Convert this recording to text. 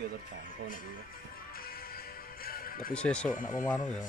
Ya terjangkau nek kuwi. Tapi sesuk nek anu ya.